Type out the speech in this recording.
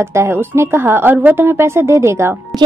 लगता है। उसने कहा, और वो तुम्हें पैसे दे देगा।